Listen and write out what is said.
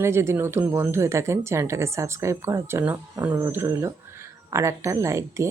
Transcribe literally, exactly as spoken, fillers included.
যদি নতুন বন্ধু হয়ে থাকেন, চ্যানেলটাকে সাবস্ক্রাইব করার জন্য অনুরোধ রইল, আর একটা লাইক দিয়ে।